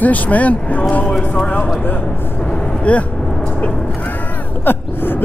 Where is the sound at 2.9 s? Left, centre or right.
Left.